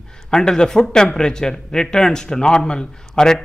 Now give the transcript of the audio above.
until the food temperature returns to normal or at